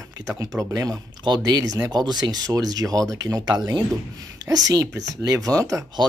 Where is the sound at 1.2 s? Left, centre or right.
Right.